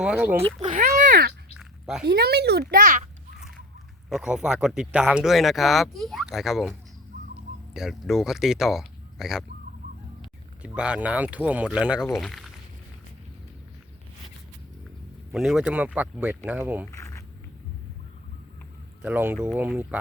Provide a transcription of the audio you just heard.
ครับผม กิบง้างอ่ะ ไป ดีนะไม่หลุดอ่ะ ก็ขอฝากกดติดตามด้วยนะครับ ไปครับผม เดี๋ยวดูเขาตีต่อไปครับ ที่บ้านน้ำท่วมหมดแล้วนะครับผม วันนี้ว่าจะมาปักเบ็ดนะครับผม จะลองดูว่ามีปลา